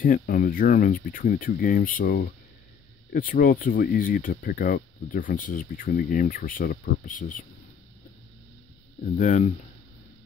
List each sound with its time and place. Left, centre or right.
0.0 s speech: left
9.1 s speech: left